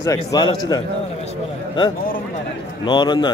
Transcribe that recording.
Baliqchidan. Ha? Norindan.